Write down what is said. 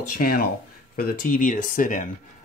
Channel for the TV to sit in.